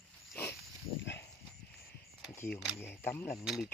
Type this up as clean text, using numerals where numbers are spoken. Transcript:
Chiều mình về tắm làm như bị.